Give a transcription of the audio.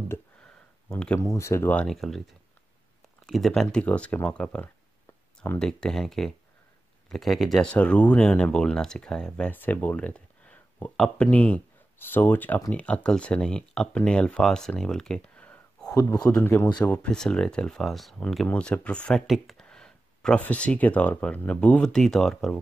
उनके मुंह से दुआ निकल रही थी। ईद पेंतिकोस के मौका पर हम देखते हैं कि लिखा है कि जैसा रूह ने उन्हें बोलना सिखाया वैसे बोल रहे थे। वो अपनी सोच, अपनी अकल से नहीं, अपने अल्फाज से नहीं, बल्कि खुद ब खुद उनके मुंह से वो फिसल रहे थे अल्फाज। उनके मुंह से प्रोफेटिक प्रोफेसी के तौर पर, नबूवती तौर पर वो।